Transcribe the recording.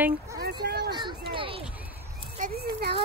That's Alice's egg. This is